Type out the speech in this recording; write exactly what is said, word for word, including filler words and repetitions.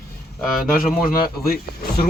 Е, даже можна ви з.